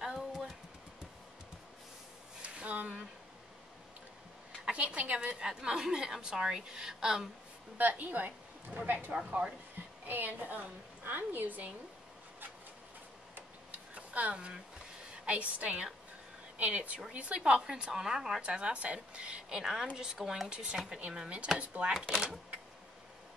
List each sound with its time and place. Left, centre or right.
0.0 s a sound: centre
2.4 s a sound: right
4.6 s a woman's voice: right
7.7 s a woman's voice: right
13.3 s tick-tock: right
15.2 s a woman's voice: right; by 18.4 s centre
18.4 s a woman's voice: right
22.1 s a woman's voice: centre